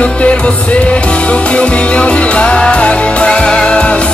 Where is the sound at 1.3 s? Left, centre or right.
Left.